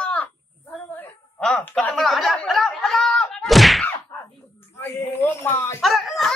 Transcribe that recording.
हां कते मारा? अरे अरे अरे ओ my. अरे।